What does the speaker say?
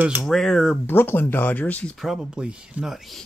Those rare Brooklyn Dodgers. He's probably not.